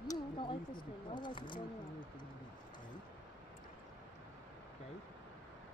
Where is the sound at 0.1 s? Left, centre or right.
Centre.